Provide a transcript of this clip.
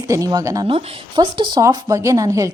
ಇವಾಗ ನಾನು ಫಸ್ಟ್ ಸಾಫ್ ಬಗ್ಗೆ ನಾನು ಹೇಳ್ತೇನೆ.